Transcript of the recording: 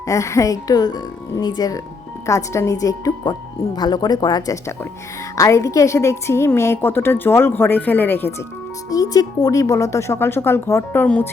একটু নিজের কাজটা নিজে একটু ভালো করে করার চেষ্টা করি। আর এদিকে এসে দেখছি মেয়ে কতটা জল ঘরে ফেলে রেখেছে। কী যে করি বলো তো, সকাল সকাল ঘর টর মুছে।